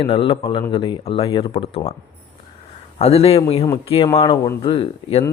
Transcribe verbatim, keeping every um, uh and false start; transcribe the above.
நல்ல பலன்களை அல்லாஹ் ஏற்படுத்துவான். அதிலே மிக முக்கியமான ஒன்று, எந்த